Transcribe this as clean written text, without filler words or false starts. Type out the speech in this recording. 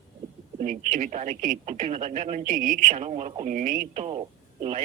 మీ జీవితానికి పుట్టిన దగ్గర నుంచి ఈ క్షణం వరకు మీతో.